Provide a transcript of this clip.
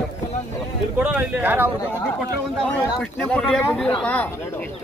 ಇಲ್ಲಿ.